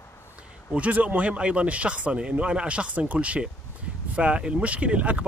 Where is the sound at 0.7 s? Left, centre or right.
Right.